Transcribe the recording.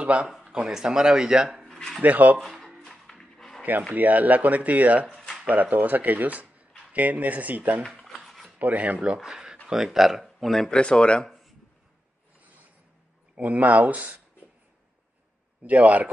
Va con esta maravilla de hub que amplía la conectividad para todos aquellos que necesitan, por ejemplo, conectar una impresora, un mouse, llevar.